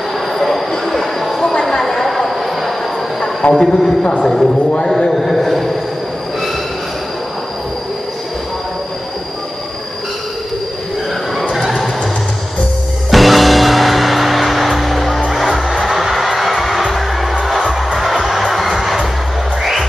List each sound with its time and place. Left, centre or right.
0.3 s train: centre
1.5 s a sound: centre
1.8 s a sound: centre
3.5 s a man's voice: centre
11.3 s train: centre
13.1 s music: centre